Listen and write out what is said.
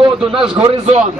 Наш горизонт.